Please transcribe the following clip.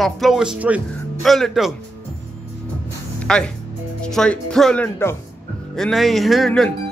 My flow is straight early though. Hey, straight pearling though. And they ain't hearing nothing.